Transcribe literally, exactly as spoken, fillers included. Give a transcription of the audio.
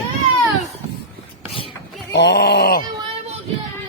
Aa!